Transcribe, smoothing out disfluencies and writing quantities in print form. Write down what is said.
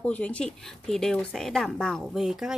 Cô chú anh chị thì đều sẽ đảm bảo về các.